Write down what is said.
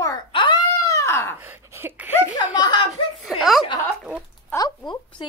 Ah! Pick them up! Pick up. Oh, whoopsie.